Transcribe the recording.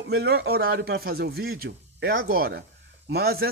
O melhor horário para fazer o vídeo é agora, mas é